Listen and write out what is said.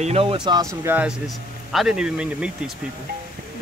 You know what's awesome, guys, is I didn't even mean to meet these people.